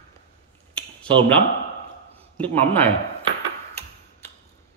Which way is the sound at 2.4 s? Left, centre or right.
Centre.